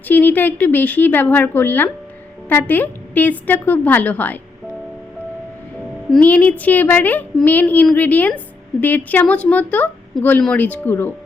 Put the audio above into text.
চিনিটা একটু বেশিই ব্যবহার করলাম, তাতে টেস্টটা খুব ভালো হয়। নিয়ে নিচ্ছি এবারে মেন ইনগ্রেডিয়েন্টস 1.5 চামচ মতো গোলমরিচ গুঁড়ো।